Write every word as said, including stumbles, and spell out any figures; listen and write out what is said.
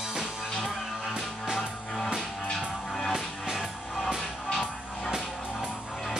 And when the sun goes down,